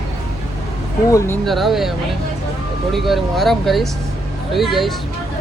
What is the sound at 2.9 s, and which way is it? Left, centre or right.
Speech, centre.